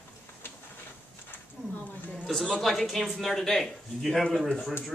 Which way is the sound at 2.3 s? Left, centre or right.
Centre.